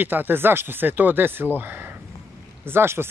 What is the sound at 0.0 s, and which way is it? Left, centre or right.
Speech, right.